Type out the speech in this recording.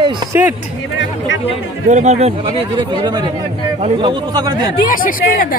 Sheet. জোরে মারবেন। দিয়ে শেষ করে দেন।